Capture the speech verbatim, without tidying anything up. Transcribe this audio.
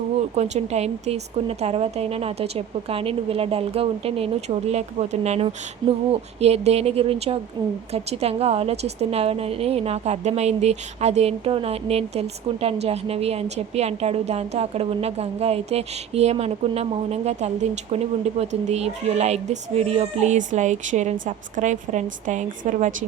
నువ్వు కొంచెం టైం తీసుకున్న తర్వాత అయినా నాతో చెప్పు, కానీ నువ్వు ఇలా డల్గా ఉంటే నేను చూడలేకపోతున్నాను. నువ్వు ఏ దేని గురించో ఖచ్చితంగా ఆలోచిస్తున్నావని నాకు అర్థమైంది. అదేంటో నేను తెలుసుకుంటాను జాహ్నవి అని చెప్పి అంటాడు. దాంతో అక్కడ ఉన్న గంగ అయితే ఏమనుకున్నా మౌనంగా తలదించుకుని ఉండిపోతుంది. If you like this video, please like, share and subscribe, friends. Thanks for watching.